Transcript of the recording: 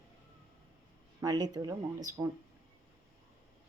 மல்லித்தூள் 3 ஸ்பூன்.